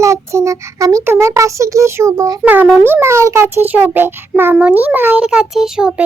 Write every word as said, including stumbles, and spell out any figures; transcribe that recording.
লাগছে না, আমি তোমার পাশে গিয়ে শোবো। মামনি মায়ের কাছে শোবে, মামনি মায়ের কাছে শোবে।